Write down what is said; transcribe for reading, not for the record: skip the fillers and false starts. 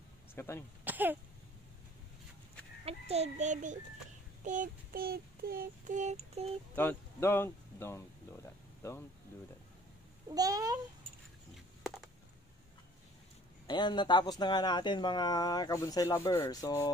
Skatan. Okay, Daddy. Don't do that. Don't do that. There. Ayan, natapos na nga natin mga kabonsai lover. So,